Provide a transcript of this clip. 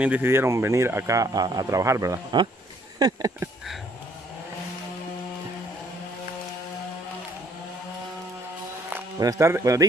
Decidieron venir acá a trabajar, ¿verdad? ¿Ah? Buenas tardes, buenos días.